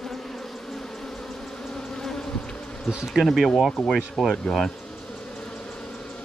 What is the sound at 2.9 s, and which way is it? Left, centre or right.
Speech, centre.